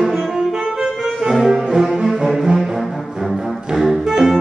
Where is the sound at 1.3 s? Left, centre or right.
Centre.